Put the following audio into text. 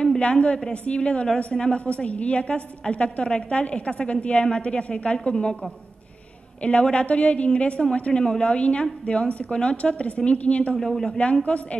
Blando, depresible, doloroso en ambas fosas ilíacas, al tacto rectal, escasa cantidad de materia fecal con moco. El laboratorio del ingreso muestra una hemoglobina de 11,8, 13.500 glóbulos blancos,